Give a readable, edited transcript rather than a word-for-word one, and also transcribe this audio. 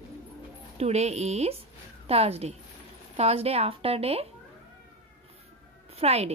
Today is Thursday. Thursday after day Friday.